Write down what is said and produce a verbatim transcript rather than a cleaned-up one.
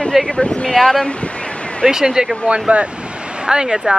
And Jacob versus me and Adam. Alicia and Jacob won, but I think it's Adam.